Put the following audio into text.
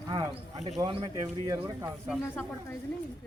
అంటే government every year కూడా support ప్రైస్ని.